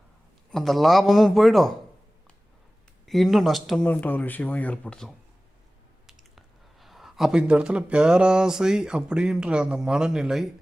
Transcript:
அந்த லாபமும் போயிடும், இன்னும் நஷ்டம்ன்ற ஒரு விஷயமும் ஏற்படுத்தும். அப்போ இந்த இடத்துல பேராசை அப்படின்ற அந்த மனநிலை.